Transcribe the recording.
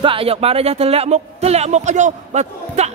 តាក់យកបានហើយ ទម្លាក់មុខ ទម្លាក់មុខ អាយ៉ូ បាទ តាក់។